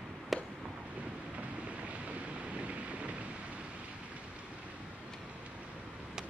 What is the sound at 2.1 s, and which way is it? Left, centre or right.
Vehicle, right.